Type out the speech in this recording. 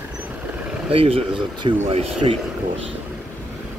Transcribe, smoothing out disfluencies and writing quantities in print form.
They use it as a two-way street, of course.